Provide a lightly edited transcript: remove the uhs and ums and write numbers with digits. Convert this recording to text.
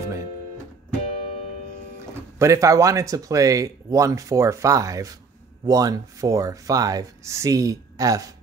But if I wanted to play 1, 4, 5, 1, 4, 5, C, F,